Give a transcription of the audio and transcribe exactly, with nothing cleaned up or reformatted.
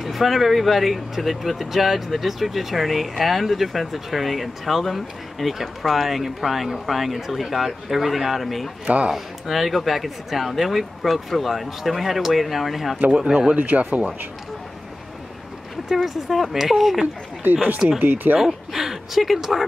In front of everybody, to the with the judge and the district attorney and the defense attorney, and tell them. And he kept prying and prying and prying until he got everything out of me. Ah. And I had to go back and sit down. Then we broke for lunch. Then we had to wait an hour and a half to go back. No, what, no, what did you have for lunch? What difference does that make? Oh, the interesting detail. Chicken parmesan.